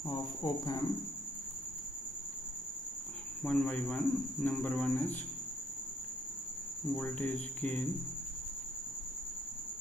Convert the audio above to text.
Of op-amp one by one. Number one is voltage gain.